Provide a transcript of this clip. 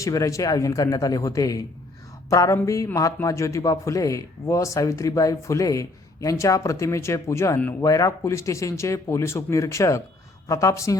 शिबिराचे आयोजन करण्यात आले होते. प्रारंभी महात्मा ज्योतिबा फुले व सावित्रीबाई फुले यांच्या प्रतिमेचे पूजन वैराग पोलीस स्टेशनचे पोलीस उपनिरीक्षक प्रतापसिंह.